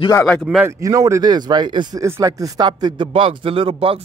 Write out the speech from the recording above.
You got like, you know what it is, right? It's like to stop the bugs, the little bugs.